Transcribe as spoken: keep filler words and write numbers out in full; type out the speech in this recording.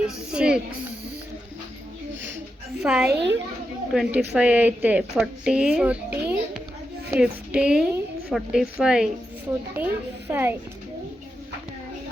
Six. Five. Twenty five ಐತೆ. Forty. Forty. Fifty, forty five. Forty five.